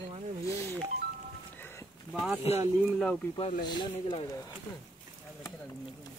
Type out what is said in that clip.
बांस ला, लीम ला, पीपर ला, एला नहीं जलाया जाए, ठीक है? याद रखेना जिंदगी में।